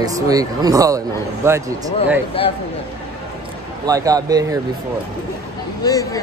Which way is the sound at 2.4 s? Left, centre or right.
Centre.